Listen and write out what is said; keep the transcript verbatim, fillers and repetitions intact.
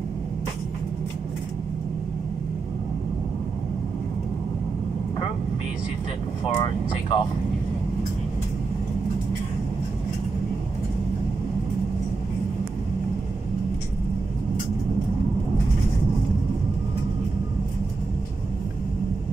Crew, be seated for takeoff.